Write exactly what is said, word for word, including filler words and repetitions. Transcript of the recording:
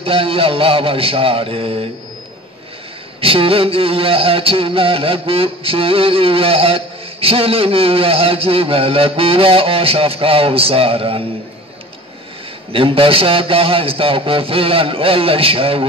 Danya laba shaadhe, shilin iyo xaji malagu, shilin iyo xaj, shilin iyo xaji malaguba oo shafka u saaran, ninba shooga haysta ku filan oo la shaawe.